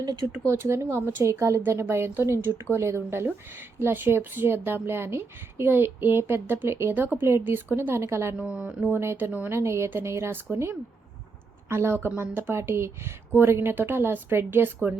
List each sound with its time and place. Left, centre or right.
0.0 s speech: right
0.4 s a woman's voice: right
8.4 s speech: centre
8.9 s a woman's voice: right